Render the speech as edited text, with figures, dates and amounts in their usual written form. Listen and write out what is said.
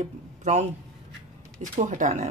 Brown इसको हटाना है।